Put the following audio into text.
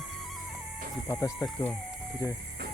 বাতাস থাকতো।